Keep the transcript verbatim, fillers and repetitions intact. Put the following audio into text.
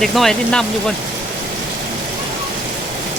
เด็กน้อยลิ้นน้ำอยู่คน